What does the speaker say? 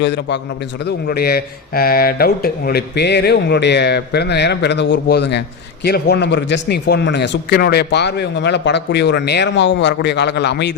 ஜோதிடம் பார்க்கணும் அப்படின்னு சொல்கிறது உங்களுடைய டவுட்டு, உங்களுடைய பேர், உங்களுடைய பிறந்த நேரம், பிறந்த ஊர் போதுங்க. கீழே ஃபோன் நம்பருக்கு ஜஸ்ட் நீங்கள் ஃபோன் பண்ணுங்கள். சுக்கிரனுடைய பார்வை உங்கள் மேலே படக்கூடிய ஒரு நேரமாகவும் வரக்கூடிய காலங்கள் அமையுது.